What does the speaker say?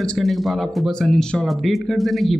Search करने के बाद आपको बस अनइंस्टॉल अपडेट कर देना, ये।